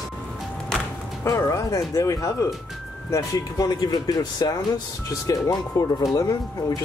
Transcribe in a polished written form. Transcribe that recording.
Alright, and there we have it. Now if you want to give it a bit of sourness, just get 1/4 of a lemon and we just